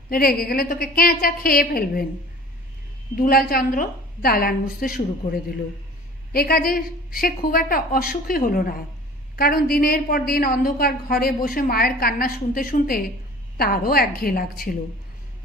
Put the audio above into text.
রেগে গেলে তোকে ক্যাঁচা খেয়ে ফেলবেন। দুলালচন্দ্র দালান মুছতে শুরু করে দিল। এ কাজে সে খুব একটা অসুখী হলো না, কারণ দিনের পর দিন অন্ধকার ঘরে বসে মায়ের কান্না শুনতে শুনতে তারও একঘেয়ে লাগছিল।